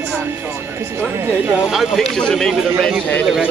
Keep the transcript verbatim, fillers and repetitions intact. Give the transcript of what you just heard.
No pictures of me with a red head.